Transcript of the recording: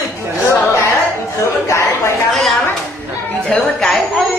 Chú thơ một cái đấy, chú thơ một cái đấy, quay camera đấy. Chú thơ một cái.